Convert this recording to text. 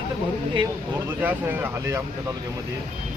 उर्दूच्या असे हाले आमच्या तालुक्यामध्ये.